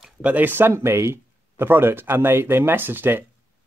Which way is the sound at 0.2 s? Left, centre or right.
Right.